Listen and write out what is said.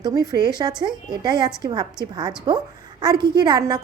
একদমই ফ্রেশ আছে, এটাই আজকে ভাবছি ভাজবো। আর কি কি রান্না।